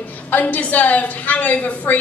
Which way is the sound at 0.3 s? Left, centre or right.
Left.